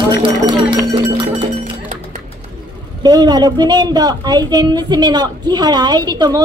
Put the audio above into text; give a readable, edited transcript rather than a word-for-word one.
令和6年度愛染娘の木原愛理と申。